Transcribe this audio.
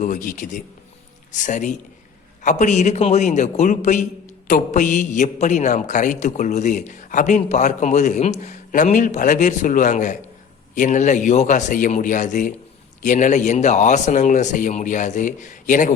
வகிக்குது. சரி, அப்படி இருக்கும்போது இந்த கொழுப்பை தொப்பையை எப்படி நாம் கரைத்து கொள்வது அப்படின்னு பார்க்கும்போது நம்மில் பல பேர் சொல்லுவாங்க, என்னால் யோகா செய்ய முடியாது, என்னால் எந்த ஆசனங்களும் செய்ய முடியாது, எனக்கு.